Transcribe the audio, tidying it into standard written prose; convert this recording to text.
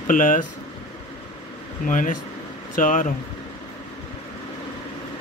Plus -4 ohm.